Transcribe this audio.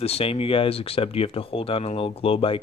The same, you guys, except you have to hold down a little globe icon.